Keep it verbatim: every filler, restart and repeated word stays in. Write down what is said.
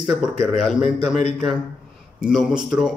Porque realmente América no mostró.